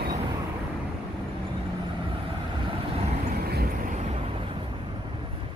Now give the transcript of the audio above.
(no speech)